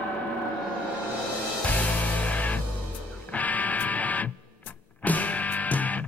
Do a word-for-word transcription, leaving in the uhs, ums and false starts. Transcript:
(no speech)